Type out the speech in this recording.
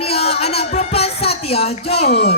Anak perempuan Satya, Johor.